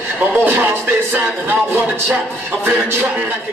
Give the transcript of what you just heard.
My mobile stays silent, I don't wanna chat. I'm feeling trapped like a